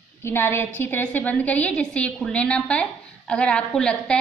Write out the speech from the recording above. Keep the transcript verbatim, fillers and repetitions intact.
किनारे अच्छी तरह से बंद करिए जिससे ये खुलने ना पाए। अगर आपको लगता है।